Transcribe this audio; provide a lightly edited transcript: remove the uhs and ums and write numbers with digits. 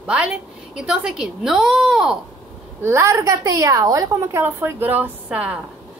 Vale? Então, isso aqui, no! Lárgate ya! Olha como que ela foi grossa.